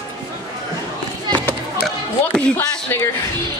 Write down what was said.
Walk to class, nigger.